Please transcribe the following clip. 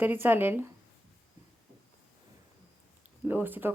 तरी चालेल. व्यवस्थित.